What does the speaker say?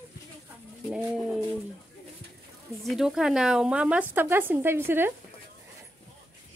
नै जि दखानाव मा मा सुथाबगासिनोथाय बिसोरो।